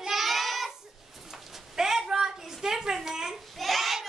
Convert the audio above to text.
Yes. Bedrock is different than.